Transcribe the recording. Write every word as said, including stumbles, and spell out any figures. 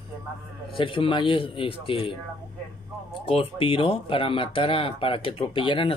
Sergio Mayer, este, conspiró para matar a, para que atropellaran a